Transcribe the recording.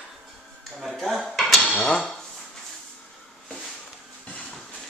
Kamerka? No.